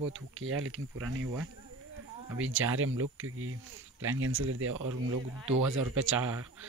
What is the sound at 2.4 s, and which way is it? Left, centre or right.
Speech, right.